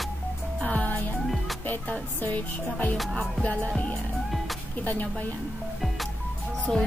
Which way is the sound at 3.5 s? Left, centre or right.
Left.